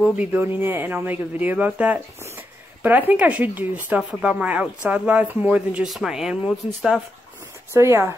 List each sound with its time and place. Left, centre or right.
0.1 s speech: centre
5.9 s speech: centre
7.7 s speech: right